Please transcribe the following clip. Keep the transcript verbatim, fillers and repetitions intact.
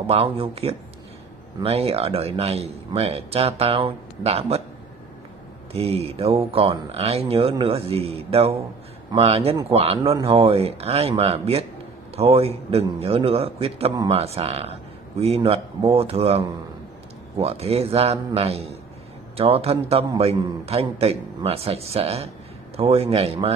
Bao nhiêu kiếp nay ở đời này mẹ cha tao đã mất thì đâu còn ai nhớ nữa gì đâu, mà nhân quả luân hồi ai mà biết. Thôi đừng nhớ nữa, quyết tâm mà xả quy luật vô thường của thế gian này, cho thân tâm mình thanh tịnh mà sạch sẽ. Thôi ngày mai.